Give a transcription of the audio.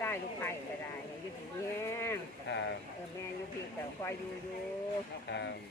ได้ลูกไผ่ก็ได้อยู่ดีแห้ง ครับ เออแม่อยู่พี่ก็คอยอยู่อยู่ ครับ